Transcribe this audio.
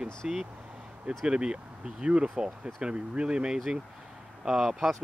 Can see it's going to be beautiful. It's going to be really amazing. Possibly.